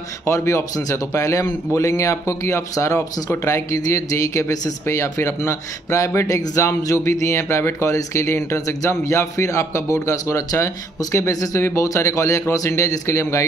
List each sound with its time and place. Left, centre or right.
0.3 s speech: left
7.1 s speech: left